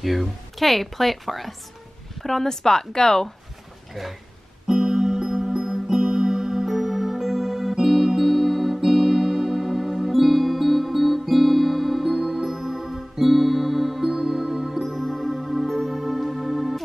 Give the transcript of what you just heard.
You. Okay, play it for us. Put on the spot, go. Okay.